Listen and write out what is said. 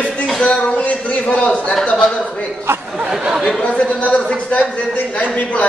Thinks there are only three fellows, let the buggers wait. We press it another six times, they think nine people.